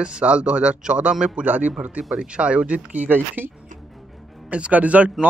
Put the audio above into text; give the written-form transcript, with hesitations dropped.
साल 2014 में पुजारी भर्ती परीक्षा आयोजित की गई थी। इसका रिजल्ट 9